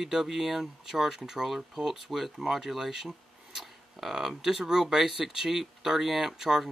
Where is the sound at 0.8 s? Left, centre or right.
Centre.